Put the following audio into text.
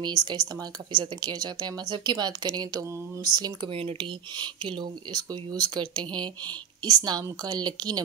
में इसका इस्तेमाल काफ़ी ज़्यादा किया जाता है। मज़हब की बात करें तो मुस्लिम कम्युनिटी के लोग इसको यूज़ करते हैं। इस नाम का लकी।